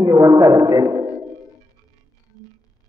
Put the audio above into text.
وتركه.